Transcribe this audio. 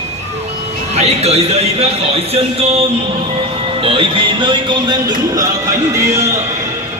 Hãy cởi giày ra khỏi chân con, bởi vì nơi con đang đứng là thánh địa.